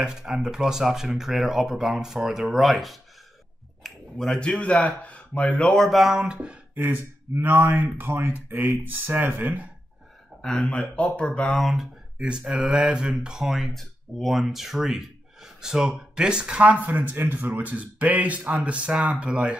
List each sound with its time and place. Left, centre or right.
0.0 s speech: centre
5.8 s speech: centre
6.7 s speech: right
10.4 s speech: centre
11.5 s speech: centre
12.2 s speech: centre